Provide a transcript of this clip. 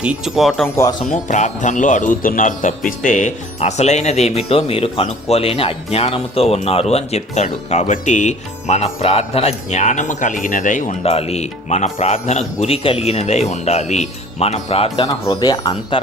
తీర్చుకోవటం కోసము ప్రార్థనలో అడుగుతున్నారు తప్పిస్తే అసలైనదేమిటో మీరు కనుక్కోలేని అజ్ఞానంతో ఉన్నారు అని చెప్తాడు. కాబట్టి మన ప్రార్థన జ్ఞానము కలిగినదై ఉండాలి, మన ప్రార్థన గురి కలిగినదై ఉండాలి, మన ప్రార్థన హృదయ.